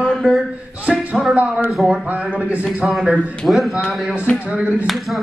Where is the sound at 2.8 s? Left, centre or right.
Centre.